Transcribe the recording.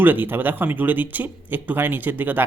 জুড়ে দিতে হবে। দেখো আমি জুড়ে দিচ্ছি, একটুখানি নিচের দিকে।